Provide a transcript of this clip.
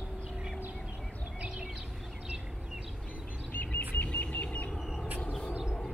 (no speech)